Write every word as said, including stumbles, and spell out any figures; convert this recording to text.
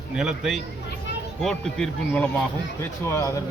நிலத்தை கோர்ட்டு தீர்ப்பின் மூலமாகவும் பேச்சுவார்த்தை.